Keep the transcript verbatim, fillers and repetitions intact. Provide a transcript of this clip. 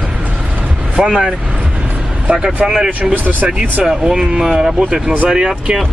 Фонарь. Так как фонарь очень быстро садится, он работает на зарядке.